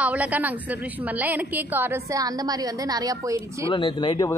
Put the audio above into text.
அவ்வளோக்கா நாங்கள் செலிப்ரேஷன் பண்ணல. ஏன்னா கேக் ஆர்டர்ஸ் அந்த மாதிரி வந்து நிறையா போயிருச்சு. நேற்று நைட்டே.